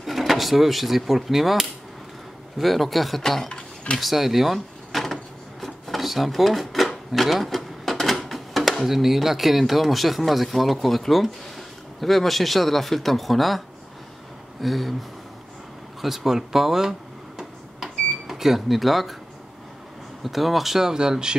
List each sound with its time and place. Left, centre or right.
0.0 s speech: centre
3.4 s stir: left
4.0 s drawer open or close: centre
7.2 s sewing machine: centre
8.3 s a sound: centre
8.8 s speech: centre
14.6 s speech: centre
16.0 s speech: centre
17.4 s a sound: centre
20.2 s speech: centre